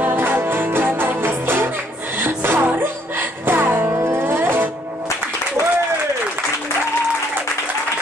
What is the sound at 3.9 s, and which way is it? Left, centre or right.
Music, right.